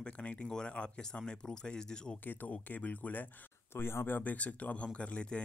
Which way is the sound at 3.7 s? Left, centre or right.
Left.